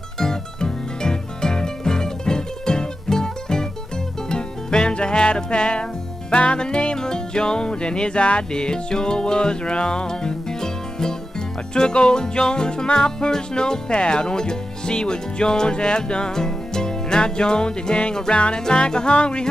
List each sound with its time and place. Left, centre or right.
0.2 s music: centre